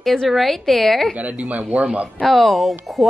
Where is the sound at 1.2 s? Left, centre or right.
Right.